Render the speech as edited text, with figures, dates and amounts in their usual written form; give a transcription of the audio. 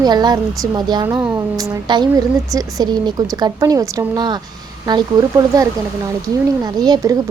எல்லாம் இருந்துச்சு. மத்தியானம் டைம் இருந்துச்சு. சரி இன்னைக்கு கொஞ்சம் கட் பண்ணி வச்சிட்டோம்னா நாளைக்கு ஒரு பொழுதாக இருக்குது எனக்கு. நாளைக்கு ஈவினிங் நிறைய பேருக்கு.